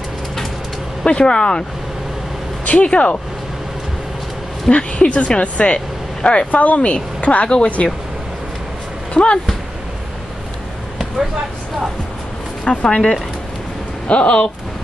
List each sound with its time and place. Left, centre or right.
1.0 s speech: left
2.8 s speech: left
4.6 s speech: left
9.1 s speech: left
12.8 s speech: centre
14.0 s speech: left